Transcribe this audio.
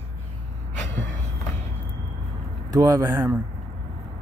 Do I have a hammer?